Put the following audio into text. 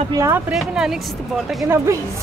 Απλά πρέπει να ανοίξεις την πόρτα και να μπεις.